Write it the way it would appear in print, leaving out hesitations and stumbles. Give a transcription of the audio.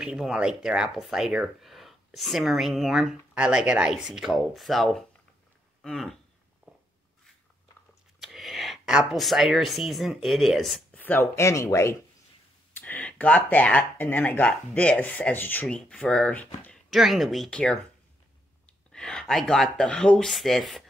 People like their apple cider simmering warm. I like it icy cold. So, apple cider season it is. So anyway, got that. And then I got this as a treat for during the week here. I got the Hostess.